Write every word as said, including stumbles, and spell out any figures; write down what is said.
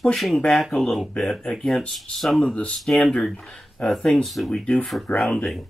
Pushing back a little bit against some of the standard uh, things that we do for grounding.